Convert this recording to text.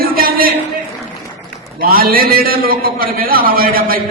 స్కామ్లే. వాళ్ళే లీడర్లు ఒక్కొక్కరి మీద 60-70.